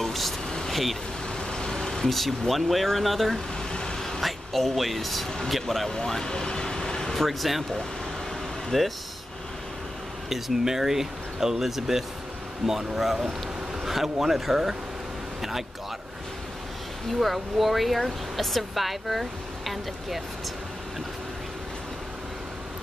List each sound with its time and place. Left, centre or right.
0.0 s a sound: centre
0.7 s vehicle: centre
1.5 s vehicle: left
2.0 s speech: centre
5.9 s speech: centre
7.2 s speech: centre
8.7 s speech: centre
10.3 s speech: centre
17.1 s speech: centre